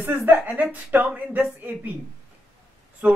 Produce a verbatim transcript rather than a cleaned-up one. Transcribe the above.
This is the nth term in this A P. So